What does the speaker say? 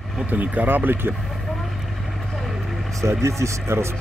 Вот они, кораблики. Садитесь,